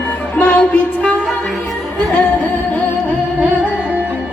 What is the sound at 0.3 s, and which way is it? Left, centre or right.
Music, left.